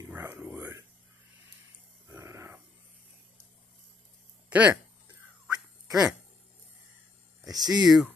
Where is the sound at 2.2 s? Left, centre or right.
Centre.